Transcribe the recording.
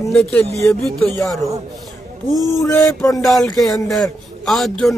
के लिए भी तैयार हो। पूरे पंडाल के अंदर आज जो।